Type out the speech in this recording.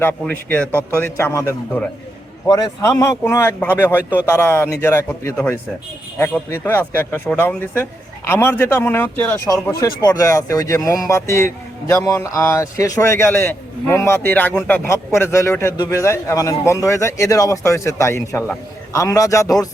পুলিশকে তথ্য দিচ্ছে আমাদের ধরে। পরে সামহাও কোনো একভাবে হয়তো তারা নিজেরা একত্রিত হয়েছে, একত্রিত হয়ে আজকে একটা শোডাউন দিছে। আমার যেটা মনে হচ্ছে এরা সর্বশেষ পর্যায়ে আছে। ওই যে মোমবাতির যেমন শেষ হয়ে গেলে মোমবাতির আগুনটা ধপ করে জ্বলে উঠে ডুবে যায়, মানে বন্ধ হয়ে যায়, এদের অবস্থা হয়েছে তাই। ইনশাল্লাহ আমরা যা ধরছি।